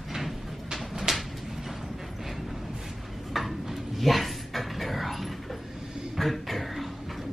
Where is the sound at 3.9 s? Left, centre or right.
Centre.